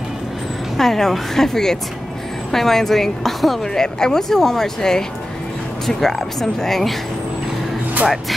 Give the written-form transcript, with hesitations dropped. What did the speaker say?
I don't know, I forget. My mind's going all over it. I went to Walmart today to grab something, but